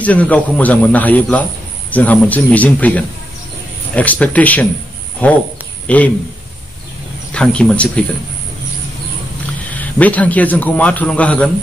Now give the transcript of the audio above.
जोङो गावखौ मोजां मोननो हायोब्ला जोंहा मोनसे मिजिं फैगोन, एक्सपेक्टेसन, हप, एम, थांखि मोनसे फैगोन। बे थांखिया जोंखौ मा थुलुंगा होगोन?